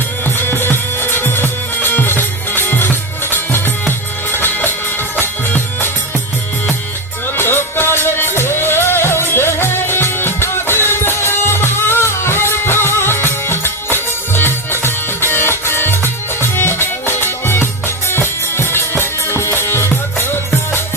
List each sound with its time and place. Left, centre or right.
0.3 s music: left
7.3 s music: left